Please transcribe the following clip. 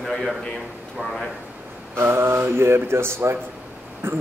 Know you have a game tomorrow night? Yeah, because like.